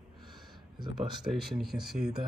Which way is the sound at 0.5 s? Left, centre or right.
Centre.